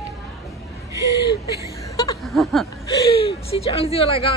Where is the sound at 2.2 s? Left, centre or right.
Centre.